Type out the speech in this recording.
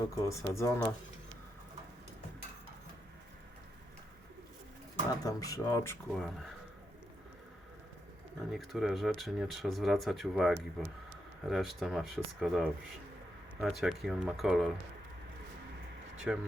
Oko osadzona. Ma tam przy oczku, ale na niektóre rzeczy nie trzeba zwracać uwagi, bo reszta ma wszystko dobrze. Zobaczcie, jaki on ma kolor. Ciemny.